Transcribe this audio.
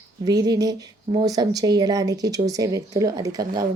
వీరినే మోసం చేయడానికి చూసే వ్యక్తులు అధికంగా.